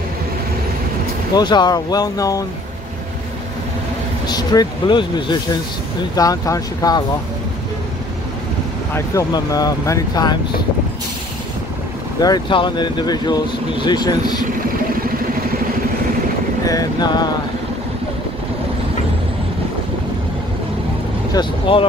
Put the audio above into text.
Those are well-known street blues musicians in downtown Chicago. I filmed them many times. Very talented individuals, musicians, and just all